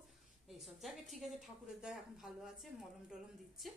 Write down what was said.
এইসব জায়গায় ঠিক আছে, ঠাকুরের দয়া এখন ভালো আছে, মলম টলম দিচ্ছে।